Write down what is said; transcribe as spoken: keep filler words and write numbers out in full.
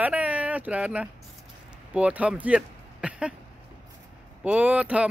ណាច្រើនណាស់ពណ៌ធម្មជាតិពណ៌ធម្ម។